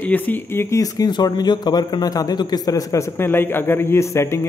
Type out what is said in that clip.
इसी एक ही स्क्रीनशॉट में जो कवर करना चाहते हैं तो किस तरह से कर सकते हैं। लाइक अगर ये सेटिंग